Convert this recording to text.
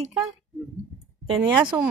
Tenía su